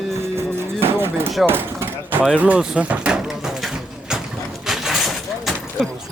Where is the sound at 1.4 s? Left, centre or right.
Right.